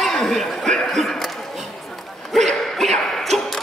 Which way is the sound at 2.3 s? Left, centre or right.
Centre.